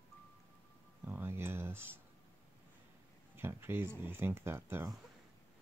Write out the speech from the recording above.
Oh, I guess. Kind of crazy you think that, though.